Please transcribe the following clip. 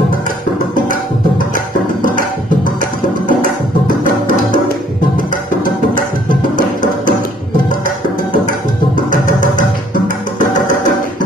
(no speech)